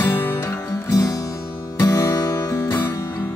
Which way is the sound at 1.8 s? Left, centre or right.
Left.